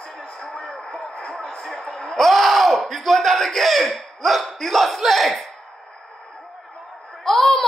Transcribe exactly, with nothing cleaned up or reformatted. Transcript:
Oh, he's going down again. Look, he lost legs. Oh.